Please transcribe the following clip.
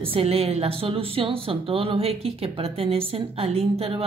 Se lee la solución, son todos los x que pertenecen al intervalo.